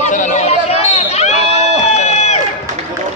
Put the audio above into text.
Sir, ano?